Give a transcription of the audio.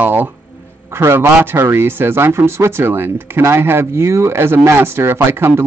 Cravatari says, I'm from Switzerland. Can I have you as a master if I come to